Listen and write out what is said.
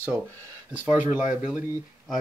So as far as reliability, I